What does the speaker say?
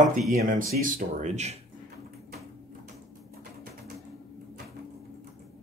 The eMMC storage.